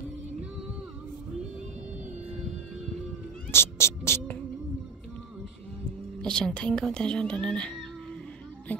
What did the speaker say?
Tseem thaij nkauj tag zog nram no na. No